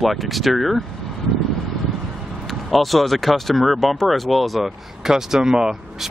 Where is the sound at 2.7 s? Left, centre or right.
Centre.